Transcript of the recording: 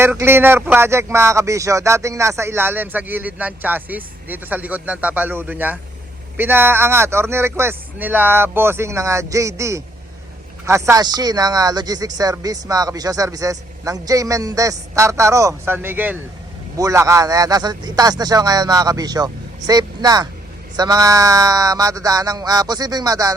Air cleaner project, mga kabisyo, dating nasa ilalim sa gilid ng chassis, dito sa likod ng tapaludo niya. Pinaangat or ni-request nila bossing ng JD Hasashi ng Logistics Service, mga kabisyo, Services ng J Mendez Tartaro, San Miguel, Bulacan. Ayan, nasa itaas na siya ngayon, mga kabisyo. Safe na sa mga madadaan ng posibleng madaan.